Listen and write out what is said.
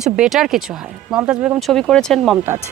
Better কিছু হয়। মমতাজ বেগম ছবি করেছেন, মমতাজ।